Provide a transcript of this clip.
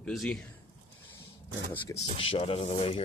Busy. Let's get 6 shot out of the way here.